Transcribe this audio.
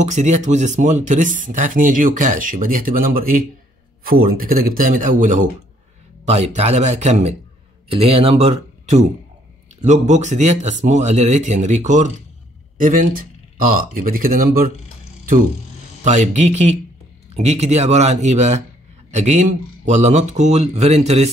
Box ديت with small trace، انت عارف ان هي geocache، يبقى دي هتبقى number إيه؟ 4. انت كده جبتها من الأول اهو. طيب تعالى بقى كمل اللي هي number 2، log box ديت اسمه written record event، يبقى دي كده number 2. طيب geeky، geeky دي عبارة عن إيه بقى؟ A game ولا not cool، very interesting؟